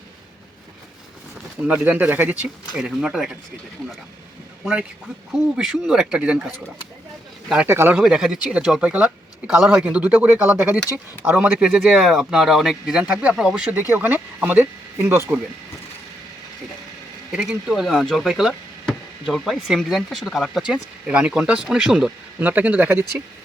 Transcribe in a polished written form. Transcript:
ওনার ডিজাইনটা দেখা দিচ্ছি। এই দেখুন, ওনারটা দেখা দিচ্ছি। এই দেখুন ওনাটা, ওনার খুবই খুবই সুন্দর একটা ডিজাইন কাজ করা। তার একটা কালার হবে, দেখা দিচ্ছি। এটা জলপাই কালার। এই কালার হয় কিন্তু দুটো করে কালার দেখা দিচ্ছি। আর আমাদের পেজে যে আপনার অনেক ডিজাইন থাকবে, আপনারা অবশ্যই দেখে ওখানে আমাদের ইনবক্স করবেন। এটা এটা কিন্তু জলপাই কালার, জলপাই সেম ডিজাইনটা, শুধু কালারটা চেঞ্জ, রানি কন্ট্রাস্ট, অনেক সুন্দর। ওনারটা কিন্তু দেখা দিচ্ছি।